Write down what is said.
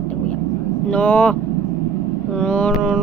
No. No, no.